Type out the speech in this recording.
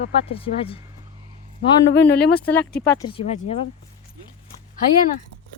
पाथरीची भाजी भावंड बहिण लय मस्त लागती पाथरीची भाजी. हे बघा, हाय ना.